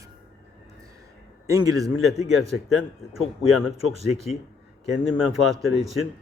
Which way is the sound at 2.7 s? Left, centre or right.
Centre.